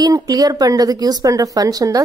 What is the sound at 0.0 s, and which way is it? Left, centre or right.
A woman's voice, right.